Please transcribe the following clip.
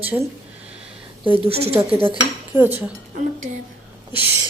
তো এই দুষ্টুটাকে দেখেন, কি হয়েছে? আমার ট্যাব। ইস।